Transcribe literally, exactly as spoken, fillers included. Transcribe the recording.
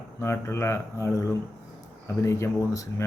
നാട്ടിലുള്ള ആളുകളും അഭിനയിക്കാൻ പോകുന്ന സിനിമ.